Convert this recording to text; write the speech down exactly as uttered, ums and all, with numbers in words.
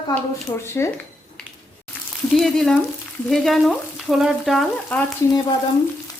কালো সর্ষে দিয়ে দিলাম, ভেজানো ছোলার ডাল আর চিনে বাদাম।